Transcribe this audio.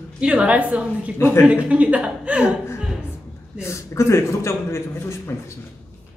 이루 말할 수 없는 기쁨을 느낍니다. 네. 끝으로 구독자분들에게 좀 해주고 싶은 말 있으신가요?